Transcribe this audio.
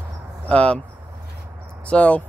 So